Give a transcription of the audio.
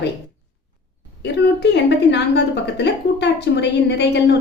284வது பக்கத்துல கூட்டாட்சி முறையின் நிறைகள்னு.